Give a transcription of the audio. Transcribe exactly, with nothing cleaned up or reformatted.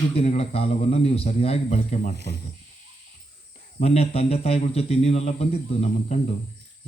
ದಿನಗಳ ಕಾಲವನ್ನು ನೀವು ಸರಿಯಾಗಿ ಬಳಕೆ ಮಾಡ್ಕೊಳ್ಬೇಕು. ಮೊನ್ನೆ ತಂದೆ ತಾಯಿಗಳ ಜೊತೆ ನೀನೆಲ್ಲ ಬಂದಿದ್ದು ನಮ್ಮನ್ನು ಕಂಡು.